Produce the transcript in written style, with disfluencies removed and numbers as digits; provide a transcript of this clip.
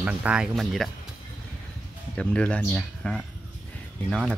Bàn tay của mình vậy đó, chụm đưa lên nha. Đó. Thì nó là.